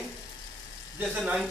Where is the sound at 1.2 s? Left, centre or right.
Centre.